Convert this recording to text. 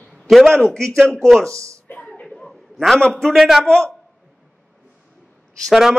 કેવાનું kitchen course, નામ up to date આપો. શરમ.